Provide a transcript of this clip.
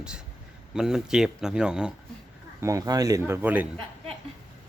มันเจ็บเนาะพี่น้องเนาะ หม่องเขาให้เล่นเพิ่นบ่เล่น